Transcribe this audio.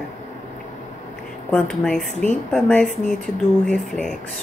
Quanto mais limpa, mais nítido o reflexo.